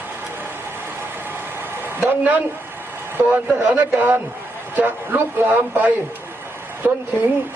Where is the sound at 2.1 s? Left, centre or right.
Right.